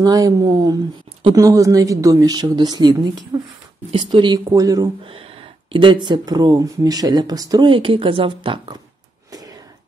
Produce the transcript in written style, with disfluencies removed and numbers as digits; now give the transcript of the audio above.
Знаємо одного з найвідоміших дослідників історії кольору. Йдеться про Мішеля Пастро, який казав так.